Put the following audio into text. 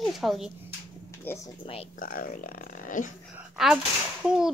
I told you this is my garden. I pulled.